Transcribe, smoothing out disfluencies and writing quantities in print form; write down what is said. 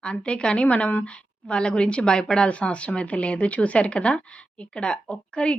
అంతేకాని మనం వాళ్ళ గురించి భయపడాల్సిన అవసరం అయితే లేదు. చూశారు కదా, ఇక్కడ ఒక్కరి.